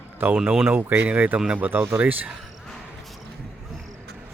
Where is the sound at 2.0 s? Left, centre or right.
Right.